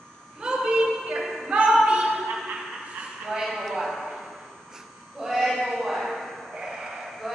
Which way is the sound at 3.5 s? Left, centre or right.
Centre.